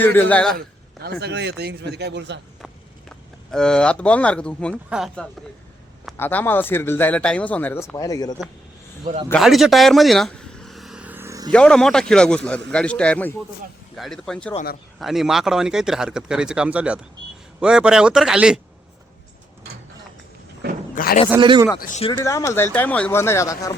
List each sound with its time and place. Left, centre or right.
0.0 s speech: centre
1.0 s speech: right
3.5 s speech: centre
9.3 s vehicle: centre
11.5 s speech: centre
14.5 s speech: left
14.9 s speech: centre
20.9 s a man's voice: left
21.2 s speech: centre
21.8 s speech: left
22.2 s speech: centre